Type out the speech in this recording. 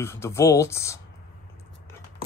The volts.